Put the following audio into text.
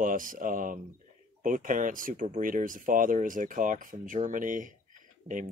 Plus. Both parents super breeders. The father is a cock from Germany named